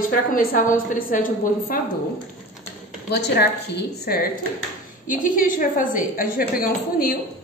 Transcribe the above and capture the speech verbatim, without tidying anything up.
Para começar, vamos precisar de um borrifador. Vou tirar aqui, certo? E o que que a gente vai fazer? A gente vai pegar um funil.